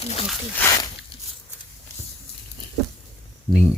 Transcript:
นี่